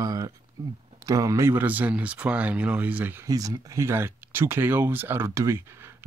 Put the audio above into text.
Mayweather's in his prime, you know, he got 2 KOs out of 3.